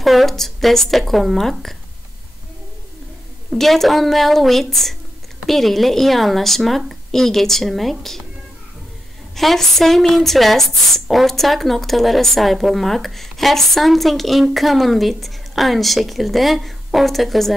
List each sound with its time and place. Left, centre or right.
0.0 s a woman's voice: centre
3.5 s a woman's voice: centre
9.3 s a woman's voice: centre